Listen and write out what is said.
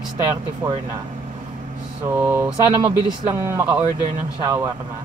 6:34 na. So, sana mabilis lang maka-order ng shawarma.